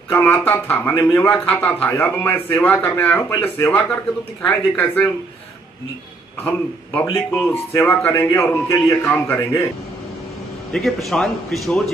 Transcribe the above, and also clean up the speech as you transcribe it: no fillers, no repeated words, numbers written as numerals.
कमाता था, माने मेवा खाता था, अब मैं सेवा करने आया हूं, पहले सेवा करके तो दिखाएं कि कैसे हम पब्लिक को सेवा करेंगे और उनके लिए काम करेंगे। देखिए, प्रशांत किशोर जी।